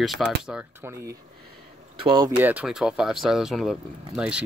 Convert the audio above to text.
Here's 5-star, 2012, yeah, 2012 5-star. That was one of the nice